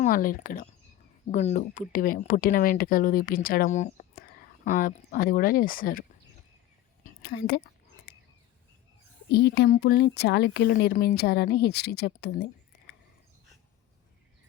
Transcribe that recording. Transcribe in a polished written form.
వాళ్ళు ఇక్కడ గుండు పుట్టిన వెంట్రుకలు తీపించడము అది కూడా చేస్తారు. అయితే ఈ టెంపుల్ని చాళుక్యులు నిర్మించారని హిస్టరీ చెప్తుంది.